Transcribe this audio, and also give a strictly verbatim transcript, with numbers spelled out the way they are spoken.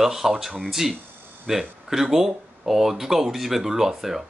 好成绩. 네. 그리고 어, 누가 우리 집에 놀러 왔어요.